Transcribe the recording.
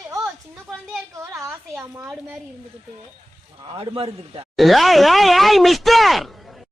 ஓ, சின்ன குழந்தையா இருக்க ஒரு ஆசையா மாடு மாதிரி இருந்துகிட்டு. ஆடு மாதிரி இருந்துக்கிட்டா. ஏய் ஏய் ஏய் மிஸ்டர்.